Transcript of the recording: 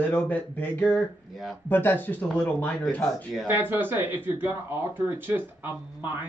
Little bit bigger. Yeah. But that's just a little minor touch. Yeah. That's what I say. If you're gonna alter it, just a minor.